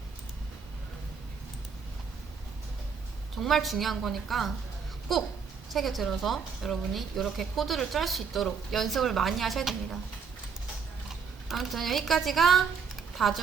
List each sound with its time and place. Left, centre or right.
3.3 s speech: centre
11.4 s speech: centre